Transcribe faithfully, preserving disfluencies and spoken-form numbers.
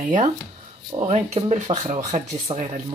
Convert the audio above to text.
هنايا وغنكمل فخره واخا تجي صغيرة.